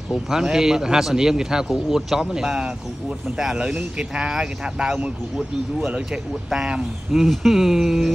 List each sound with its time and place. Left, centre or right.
0.1 s a man's voice: centre